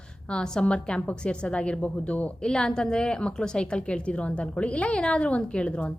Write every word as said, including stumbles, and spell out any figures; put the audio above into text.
Summer ಕ್ಯಾಂಪಿಗೆ ಸೇರ್ಸೋದಾಗಿರಬಹುದು, ಇಲ್ಲ ಅಂತಂದರೆ ಮಕ್ಕಳು ಸೈಕಲ್ ಕೇಳ್ತಿದ್ರು ಅಂತ ಅಂದ್ಕೊಳ್ಳಿ, ಇಲ್ಲ ಏನಾದರೂ ಒಂದು ಕೇಳಿದ್ರು ಅಂತ.